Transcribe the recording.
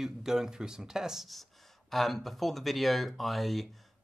Going through some tests. Before the video, I